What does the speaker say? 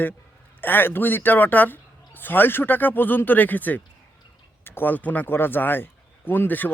2 litre water 600 টাকা পর্যন্ত রেখেছে। কল্পনা করা যায় কোন দেশে?